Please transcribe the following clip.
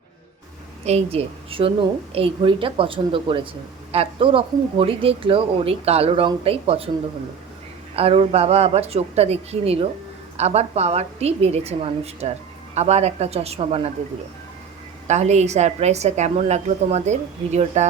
এই যে সোনু এই ঘড়িটা পছন্দ করেছে। এত রকম ঘড়ি দেখলো, ওর এই কালো রংটাই পছন্দ হলো। আর ওর বাবা আবার চোখটা দেখিয়ে নিল, আবার পাওয়ারটি বেড়েছে মানুষটার, আবার একটা চশমা বানাতে দিল। তাহলে এই সারপ্রাইজটা কেমন লাগলো তোমাদের ভিডিওটা?